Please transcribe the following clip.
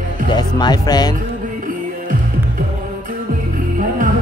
That's my friend.